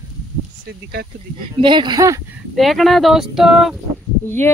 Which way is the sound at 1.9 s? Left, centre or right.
Right.